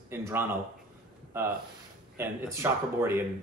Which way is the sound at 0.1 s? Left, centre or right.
Centre.